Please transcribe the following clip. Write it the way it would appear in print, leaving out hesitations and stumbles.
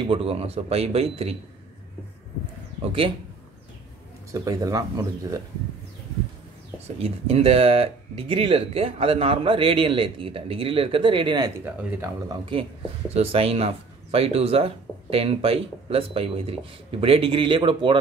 போட்டுக்கோங்க. So pi by 3. Okay, so இப்போ இதெல்லாம் முடிஞ்சுது. ஸோ இது இந்த டிகிரியில் இருக்குது, அதை நார்மலாக ரேடியனில் ஏற்றிக்கிட்டேன். டிகிரியில் இருக்கிறத ரேடியனாக ஏற்றிட்டேன், அவ்வளோதான். Okay, so sine of 5 2 are 10 pi plus pi by 3. இப்படியே டிகிரிலே கூட போடலாம்.